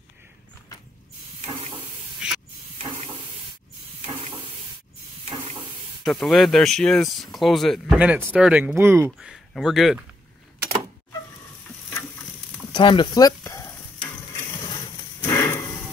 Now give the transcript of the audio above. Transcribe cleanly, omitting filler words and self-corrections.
Shut the lid, there she is. Close it, minute starting, woo, and we're good. Time to flip.